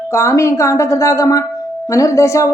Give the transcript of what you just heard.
കാമീ കാന്തകൃതാഗമ അനുർദശ.